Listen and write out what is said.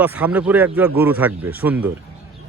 সামনে পরে এক জোড়া গরু থাকবে সুন্দর।